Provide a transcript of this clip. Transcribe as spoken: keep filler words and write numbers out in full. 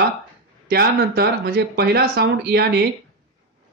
त्यानंतर म्हणजे पहिला साऊंड याने.